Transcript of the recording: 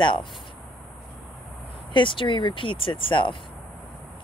History repeats itself.